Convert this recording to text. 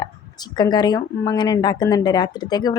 Chicken കറിയും ഉമ്മ അങ്ങനെ ഉണ്ടാക്കുന്നുണ്ട് രാത്രിത്തേക്ക്.